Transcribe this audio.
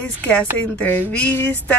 Que hace entrevistas.